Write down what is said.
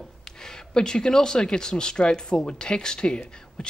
But you can also get some straightforward text here, which